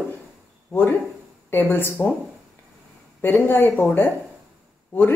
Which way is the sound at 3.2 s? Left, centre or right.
Left.